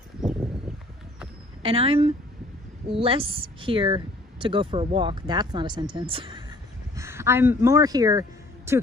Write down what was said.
And I'm less here to go for a walk. That's not a sentence. I'm more here to